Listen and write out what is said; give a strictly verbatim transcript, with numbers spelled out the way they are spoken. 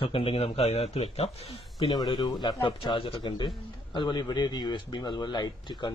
ഒക്കെ ഉണ്ടെങ്കിൽ നമുക്ക് അതിനകത്ത് വെക്കാം. പിന്നെ ഇവിടെ ഒരു ലാപ്ടോപ്പ് ചാർജർ ഒക്കെ ഉണ്ട്. അതുപോലെ ഇവിടെ ഒരു യു എസ് ബിയും അതുപോലെ ലൈറ്റ്.